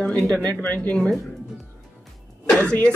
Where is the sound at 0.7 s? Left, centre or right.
Left.